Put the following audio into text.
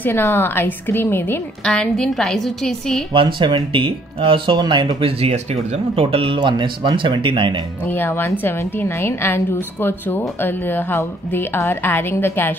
చేసిన ice cream ఇది. And దీని ప్రైస్ వచ్చేసి 170. So 9 rupees GST కూడా, టోటల్ 179 అయింది. యా, 179. అండ్ చూసుకోవచ్చు how they are adding the cash.